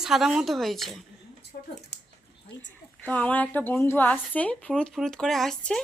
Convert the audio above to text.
সাদা মতো হয়েছে। তো আমার একটা বন্ধু আসছে, ফুরুত ফুরুত করে আসছে।